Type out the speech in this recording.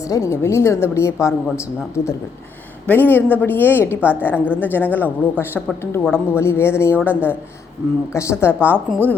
நீங்கள் வெளியில் இருந்தபடியே பாருங்கன்னு சொன்னான் தூதர்கள். வெளியில் இருந்தபடியே எட்டி பார்த்தார். அங்கிருந்த ஜனங்கள் அவ்வளோ கஷ்டப்பட்டு உடம்பு வலி வேதனையோடு அந்த கஷ்டத்தை பார்க்கும்போது.